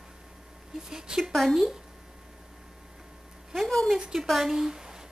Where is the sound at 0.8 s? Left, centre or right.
Centre.